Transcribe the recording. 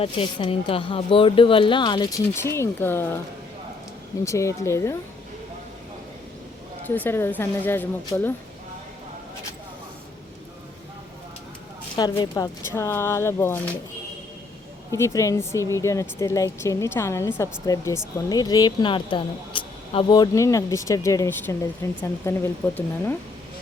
చేస్తాను. ఇంకా ఆ బోర్డు వల్ల ఆలోచించి ఇంకా నేను చేయట్లేదు. చూసారు కదా సన్నజాజి మొక్కలు, కరివేపాకు చాలా బాగుంది. ఇది ఫ్రెండ్స్, ఈ వీడియో నచ్చితే లైక్ చేయండి, ఛానల్ని సబ్స్క్రైబ్ చేసుకోండి. రేపు నాటుతాను. ఆ బోర్డుని నాకు డిస్టర్బ్ చేయడం ఇష్టం లేదు ఫ్రెండ్స్, అందుకని వెళ్ళిపోతున్నాను.